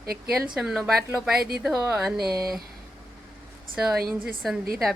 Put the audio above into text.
એક કેલ્શિયમનો બાટલો પાઈ દીધો અને 6 ઇન્જેક્શન દીધા.